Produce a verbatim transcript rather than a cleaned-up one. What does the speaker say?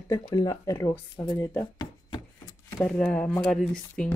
E quella è rossa, vedete? Per eh, magari distinguere.